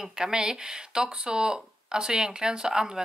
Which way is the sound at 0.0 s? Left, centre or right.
Centre.